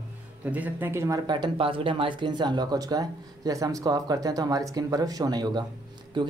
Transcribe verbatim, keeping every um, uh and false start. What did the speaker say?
तो देख सकते हैं कि जो हमारा पैटर्न पासवर्ड है हमारी स्क्रीन से अनलॉक हो चुका है। जैसे हम इसको ऑफ करते हैं तो हमारी स्क्रीन पर शो नहीं होगा, क्योंकि।